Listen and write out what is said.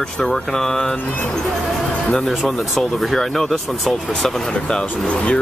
They're working on. And then there's one that sold over here. I know this one sold for $700,000.